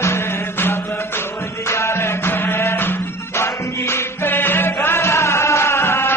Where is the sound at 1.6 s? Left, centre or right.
Left.